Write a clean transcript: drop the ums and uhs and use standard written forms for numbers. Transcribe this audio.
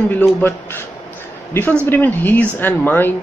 Below, but difference between his and mine.